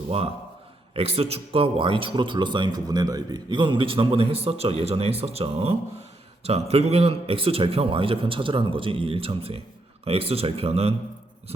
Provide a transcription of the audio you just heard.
와 x축과 y축으로 둘러싸인 부분의 넓이. 이건 우리 지난번에 했었죠. 예전에 했었죠. 자, 결국에는 x절편, y절편 찾으라는 거지. 이 1차함수에. 그러니까 x절편은